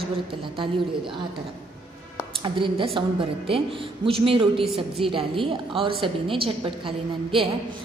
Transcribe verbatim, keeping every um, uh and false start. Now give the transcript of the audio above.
ಬರುತ್ತಲ್ಲ, ತಾಲಿ ಹೊಡೆಯೋದು, ಆ ಥರ ಅದರಿಂದ ಸೌಂಡ್ ಬರುತ್ತೆ. मुझ में रोटी सब्ज़ी डाली और सभी ने झटपट खा ली. ನನಗೆ.